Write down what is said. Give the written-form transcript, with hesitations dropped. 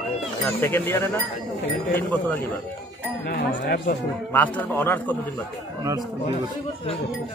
না, সেকেন্ড ইয়ারে না, 3 বছর আগে বাকি। না, 1 বছর। মাস্টার অনার্স কতদিন বাকি? অনার্স 2 বছর।